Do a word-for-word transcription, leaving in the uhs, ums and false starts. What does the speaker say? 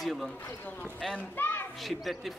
Yılın en şiddetli.